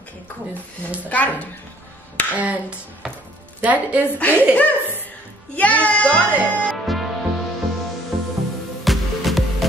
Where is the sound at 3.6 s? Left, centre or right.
Right.